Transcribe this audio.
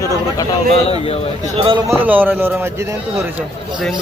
Cóibalor mazé lorai lorai maijjé de, kintu foriso.